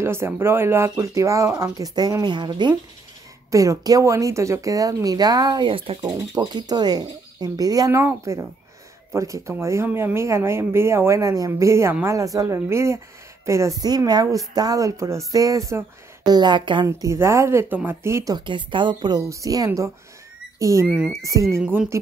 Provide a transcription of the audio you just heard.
Los sembró, él los ha cultivado, aunque estén en mi jardín. Pero qué bonito, yo quedé admirada y hasta con un poquito de envidia, no, pero porque como dijo mi amiga, no hay envidia buena ni envidia mala, solo envidia. Pero sí me ha gustado el proceso, la cantidad de tomatitos que ha estado produciendo y sin ningún tipo.